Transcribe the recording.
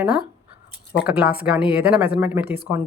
ఒక గ్లాస్ కానీ ఏదైనా మెజర్మెంట్ మీరు తీసుకోండి.